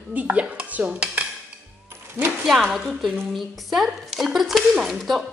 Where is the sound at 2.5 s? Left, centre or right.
Centre.